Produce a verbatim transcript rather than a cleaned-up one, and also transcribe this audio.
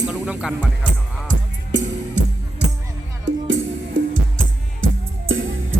มาลุ้นน้ำกันมาเลยครับน้องอ่า